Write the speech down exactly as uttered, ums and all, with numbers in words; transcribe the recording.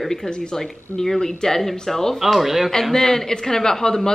Because he's like nearly dead himself. Oh, really? Okay. And then it's kind of about how the mother